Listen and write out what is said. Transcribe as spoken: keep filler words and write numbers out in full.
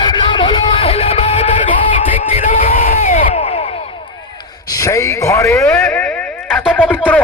নাম হলো আহলে বায়াতের ঘর, ঠিক কি না বলুন? সেই ঘরে এত পবিত্র।